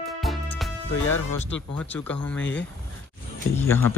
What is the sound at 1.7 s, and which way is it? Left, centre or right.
Speech, centre.